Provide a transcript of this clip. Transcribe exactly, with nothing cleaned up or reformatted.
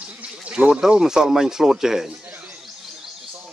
ស្លូតទៅមិនសល់មិញស្លូតចេះ។